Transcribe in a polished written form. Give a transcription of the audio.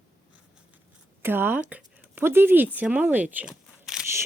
Так, подивіться, малеча, що